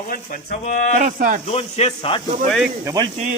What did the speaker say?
55. करा 60. 260 रुपये double T.